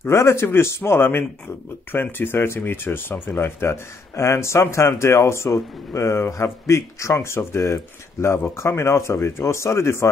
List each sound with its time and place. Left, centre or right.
0.0 s speech: left